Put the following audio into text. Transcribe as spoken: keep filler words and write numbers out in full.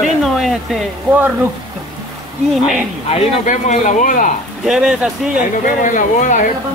No es este corrupto y medio. Ahí nos vemos en la boda. Lleve esa silla. Ahí nos vemos en la boda.